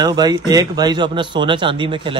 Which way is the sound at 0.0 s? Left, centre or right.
Centre.